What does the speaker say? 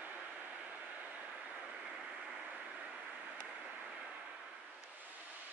(no speech)